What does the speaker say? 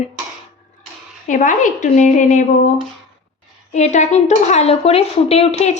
এবার একটু নেড়ে নেব। এটা কিন্তু ভালো করে ফুটে উঠেছে।